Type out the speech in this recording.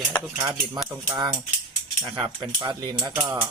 ให้ลูกค้าบิดมาตรงกลาง นะครับ เป็นฟาสลินแล้วก็